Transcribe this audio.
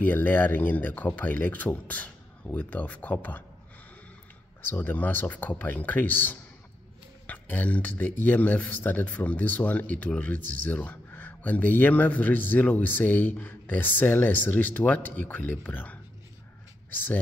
Be a layering in the copper electrode with of copper. So the mass of copper increase. And the EMF started from this one, it will reach zero. When the EMF reaches zero, we say the cell has reached what? Equilibrium. Cell.